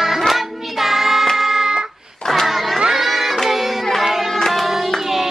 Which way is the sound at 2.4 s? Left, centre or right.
Centre.